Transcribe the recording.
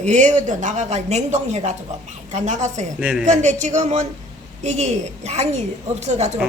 외에도 나가가 냉동해가지고 막 나갔어요. 네네. 그런데 지금은 이게 양이 없어가지고.